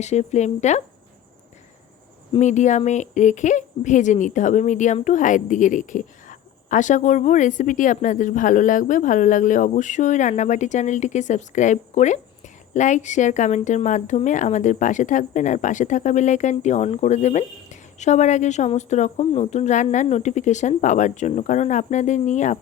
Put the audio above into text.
গ্যাসের ফ্লেমটা মিডিয়ামে রেখে ভেজে নিতে হবে, মিডিয়াম টু হাইয়ের দিকে রেখে। আশা করব রেসিপিটি আপনাদের ভালো লাগবে। ভালো লাগলে অবশ্যই রান্নাবাটি চ্যানেলটিকে সাবস্ক্রাইব করে লাইক, শেয়ার, কমেন্টের মাধ্যমে আমাদের পাশে থাকবেন আর পাশে থাকা বেল আইকনটি অন করে দেবেন সবার আগে সমস্ত রকম নতুন রান্নার নোটিফিকেশান পাওয়ার জন্য, কারণ আপনাদের নিয়ে।